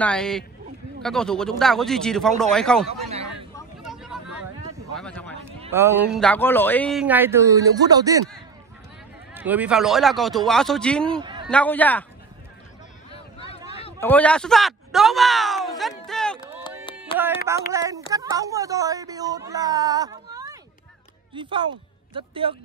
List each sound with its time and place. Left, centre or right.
0.0 s speech: centre
2.9 s a man's voice: right
3.8 s vehicle: centre
4.9 s a sound: centre
5.7 s speech: centre
6.2 s speech: centre
9.3 s speech: centre
13.9 s speech: centre
16.1 s a sound: centre
17.1 s speech: left
17.7 s a man's voice: centre